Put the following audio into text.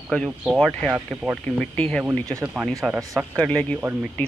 आपका जो पॉट है, आपके पॉट की मिट्टी है, वो नीचे से पानी सारा सक कर लेगी और मिट्टी।